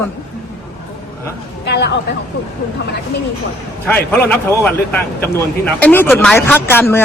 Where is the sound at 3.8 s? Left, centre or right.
Centre.